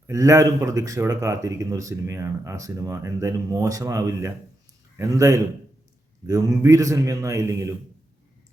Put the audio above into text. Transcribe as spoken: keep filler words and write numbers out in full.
എല്ലാവരും പ്രതീക്ഷയോടെ കാത്തിരിക്കുന്ന ഒരു സിനിമയാണ്. ആ സിനിമ എന്തായാലും മോശമാവില്ല. എന്തായാലും ഗംഭീര സിനിമയൊന്നും ആയില്ലെങ്കിലും.